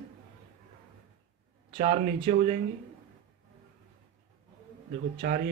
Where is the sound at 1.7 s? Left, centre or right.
Right.